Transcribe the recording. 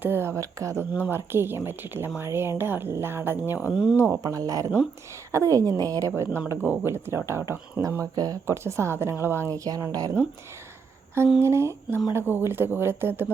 അവർക്ക് അതൊന്നും വർക്ക് ചെയ്യിക്കാൻ പറ്റിയിട്ടില്ല. മഴയാണ്ട് എല്ലാം അടഞ്ഞ് ഒന്നും ഓപ്പൺ അല്ലായിരുന്നു. അത് കഴിഞ്ഞ് നേരെ പോയത് നമ്മുടെ ഗോകുലത്തിലോട്ടാണ് കേട്ടോ. നമുക്ക് കുറച്ച് സാധനങ്ങൾ വാങ്ങിക്കാനുണ്ടായിരുന്നു. അങ്ങനെ നമ്മുടെ ഗോകുലത്തെത്തുമ്പോൾ.